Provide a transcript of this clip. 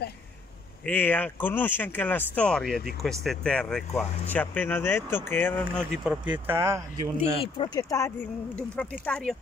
E conosce anche la storia di queste terre qua. Ci ha appena detto che erano di proprietà di un... Di proprietà di un proprietario.